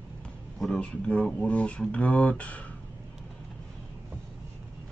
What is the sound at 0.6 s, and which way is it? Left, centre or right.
Speech, centre.